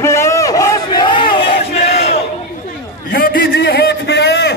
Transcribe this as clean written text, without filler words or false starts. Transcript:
में आओ, होश में आओ, होश में आओ। योगी जी होश में आओ।